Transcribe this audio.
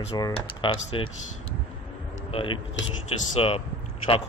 Or plastics. Just charcoal.